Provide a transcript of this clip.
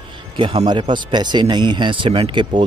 कि हमारे पास पैसे नहीं हैं सीमेंट के पोल।